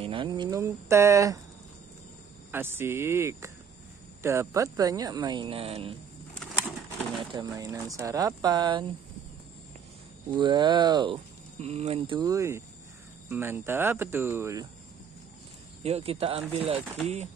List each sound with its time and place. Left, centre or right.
0.0 s speech: centre
2.5 s speech: centre
6.3 s a sound: centre
7.2 s speech: centre
10.3 s speech: centre
15.8 s speech: right